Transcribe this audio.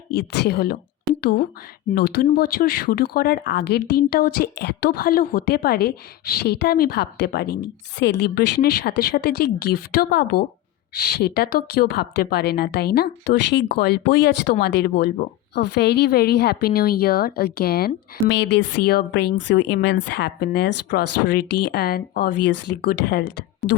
ইচ্ছে হলো। কিন্তু নতুন বছর শুরু করার আগের দিনটাও যে এত ভালো হতে পারে, সেটা আমি ভাবতে পারিনি। সেলিব্রেশনের সাথে সাথে যে গিফটও পাবো, সেটা তো কেউ ভাবতে পারে না, তাই না? তো সেই গল্পই আজ তোমাদের বলবো। A very, very happy new year again. May this year brings you immense happiness, prosperity and obviously good health.